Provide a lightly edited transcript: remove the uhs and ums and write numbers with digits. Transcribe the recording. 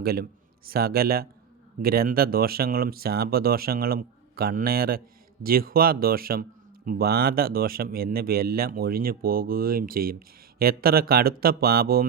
അകലും. സകല ഗ്രന്ഥദോഷങ്ങളും ശാപദോഷങ്ങളും കണ്ണേറ്, ജിഹ്വാദോഷം, ബാധദോഷം എന്നിവയെല്ലാം ഒഴിഞ്ഞു പോകുകയും ചെയ്യും. എത്ര കടുത്ത പാപവും.